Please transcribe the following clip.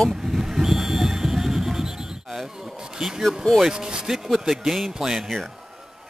Keep your poise. Stick with the game plan here.